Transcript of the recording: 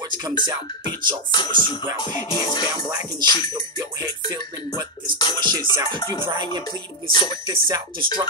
Comes out, bitch, I'll force you out. Hands bound, black and sheet over your head, feeling what this Porsche's out. You cry and plead, we can sort this out. Destruct.